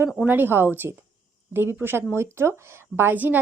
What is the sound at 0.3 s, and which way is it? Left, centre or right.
A woman's voice, right.